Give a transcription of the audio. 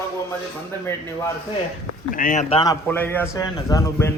વાગવામાં 15 મિનિટની વાર છે. અહીંયા દાણા ફોલાઈ રહ્યા છે ને જાનુબેન.